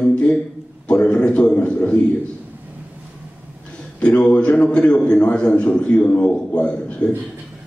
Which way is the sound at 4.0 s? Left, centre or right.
Centre.